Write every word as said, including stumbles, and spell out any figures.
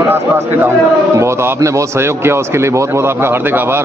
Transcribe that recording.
आसपास के गाँव। बहुत आपने बहुत सहयोग किया, उसके लिए बहुत बहुत आपका हार्दिक आभार।